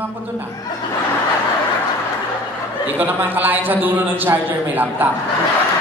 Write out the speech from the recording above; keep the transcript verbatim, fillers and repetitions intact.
Ako dun ah. Di ko naman kalain sa dulo ng charger may laptop.